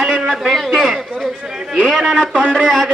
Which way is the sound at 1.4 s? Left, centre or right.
Centre.